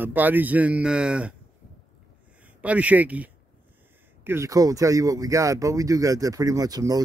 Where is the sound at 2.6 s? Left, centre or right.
Centre.